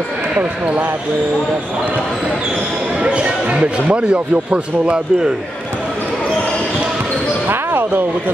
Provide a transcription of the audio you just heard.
Personal library, that's all. You make some money off your personal library. How though? Because